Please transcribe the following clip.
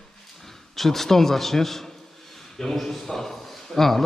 Czy stąd zaczniesz? Ja muszę stać. A,